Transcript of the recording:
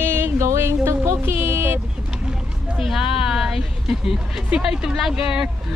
Going to Phuket. Say hi. Say hi to vlogger.